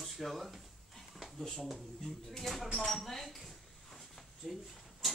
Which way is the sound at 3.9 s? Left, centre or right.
Centre.